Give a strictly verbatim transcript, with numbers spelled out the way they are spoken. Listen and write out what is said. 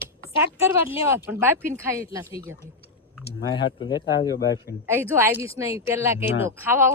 શાક કરવા જ લેવા, પણ બાફીને ખાય એટલા થઈ ગયા ભાઈ. મારે હાટું લેતા આવજો બાફીને. અહીં જો આવીશ નહીં, પેલા કહી દો ખાવા.